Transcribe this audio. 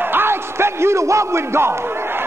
I expect you to walk with God.